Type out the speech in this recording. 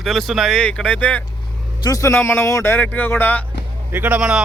తెలుస్తున్నాయి. ఇక్కడైతే చూస్తున్నాం మనము డైరెక్ట్గా కూడా ఇక్కడ మన.